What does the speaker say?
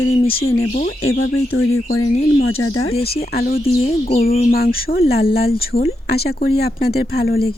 মিশিয়ে নেব। এভাবেই তৈরি করে নিন মজাদার দেশি আলু দিয়ে গরুর মাংস লাল লাল ঝোল। আশা করি আপনাদের ভালো লেগে।